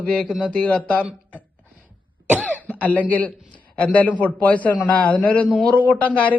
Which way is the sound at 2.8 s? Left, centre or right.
Left.